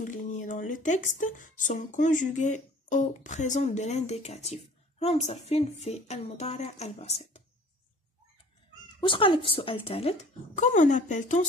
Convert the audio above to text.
Soulignés dans le texte sont conjugués au présent de l'indicatif. راهم مصرفين في المضارع البسيط. واش قالك في السؤال الثالث؟ Comment appelle-t-on?